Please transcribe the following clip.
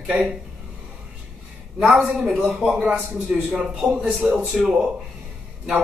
Okay? Now he's in the middle, what I'm going to ask him to do is he's going to pump this little tool up. Now